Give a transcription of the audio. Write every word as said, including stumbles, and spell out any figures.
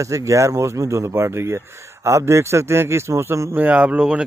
से गैर मौसमी धुंध पड़ रही है। आप देख सकते हैं कि इस मौसम में आप लोगों ने।